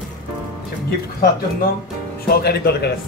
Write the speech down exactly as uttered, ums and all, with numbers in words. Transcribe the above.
এসব গিফট খোলার জন্য সহকারী দরকার আছে।